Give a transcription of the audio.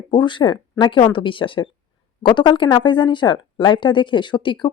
পুরুষের নাকি অন্ধবিশ্বাসের? গতকালকে নাফাইজা নিশার লাইভটা দেখে সত্যি খুব।